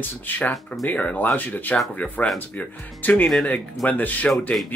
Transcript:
Instant Chat Premiere and allows you to chat with your friends if you're tuning in when the show debuts.